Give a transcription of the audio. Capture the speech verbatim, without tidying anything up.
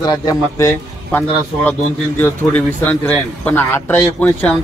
राज्यामध्ये पंधरा सोळा दोन तीन दिवस थोडी विश्रांती राहील, पण अठरा एकोणीसच्या.